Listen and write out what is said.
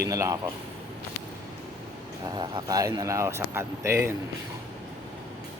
Na lang ako. Kakain na lang ako sa kantin.